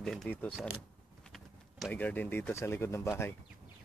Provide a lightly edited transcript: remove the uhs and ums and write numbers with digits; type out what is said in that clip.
Dito sa ano, may garden dito sa likod ng bahay.